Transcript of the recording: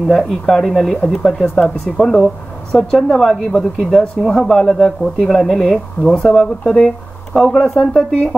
ಈ ಕಾಡಿನಲ್ಲಿ ಆಧಿಪತ್ಯ ಸ್ಥಾಪಿಸಿಕೊಂಡು ಸ್ವಚ್ಛಂದವಾಗಿ ಬದುಕಿದ್ದ ಸಿಂಹಬಾಲದ ಕೋತಿಗಳ ನೆಲೆ ಧ್ವಂಸವಾಗುತ್ತದೆ. ಅವುಗಳ ಸಂತತಿ.